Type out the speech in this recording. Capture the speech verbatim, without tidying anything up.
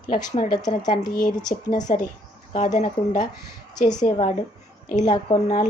లక్ష్మణుడు తన తండ్రి ఏది చెప్పినా సరే కాదనకుండా చేసేవాడు. ఇలా కొన్నాళ్ళు.